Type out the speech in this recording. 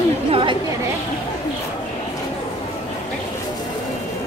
No va a querer.